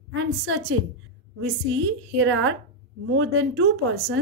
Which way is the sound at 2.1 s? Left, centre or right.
Right.